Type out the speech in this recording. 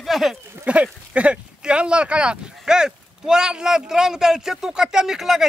केहन लड़का गे तोरा रंग देल छै, तू कते नीक लगै।